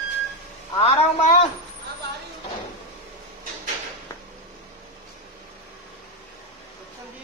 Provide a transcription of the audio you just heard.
आ रहा हूँ माँ।